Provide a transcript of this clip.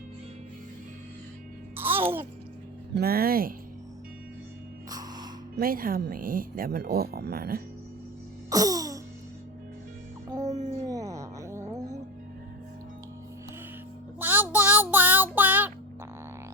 ไม่ ไม่ทำอย่างนี้ เดี๋ยวมันอ้วกออกมานะ